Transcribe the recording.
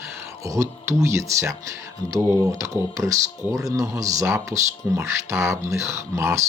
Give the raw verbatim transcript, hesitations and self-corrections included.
Готується до такого прискореного запуску масштабних масових.